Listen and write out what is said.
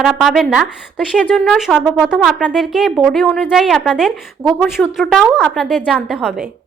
পাবেন না। তো সেজন্য সর্বপ্রথম আপনাদেরকে বডি অনুযায়ী আপনাদের গোপন সূত্রটাও আপনাদের জানতে হবে।